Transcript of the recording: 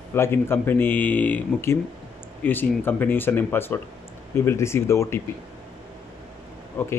Login company Muqeem using company username password. We will receive the OTP. Okay,